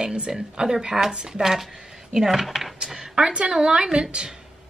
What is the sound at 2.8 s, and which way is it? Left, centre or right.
A woman's voice, right.